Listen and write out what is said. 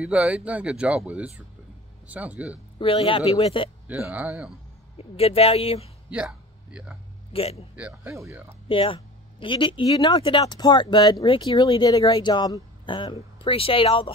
He done a good job with it. It sounds good. Really happy with it? Yeah, I am. Good value? Yeah, yeah. Good. Yeah, hell yeah. Yeah. You knocked it out the park, bud. Ricky really did a great job. Appreciate all the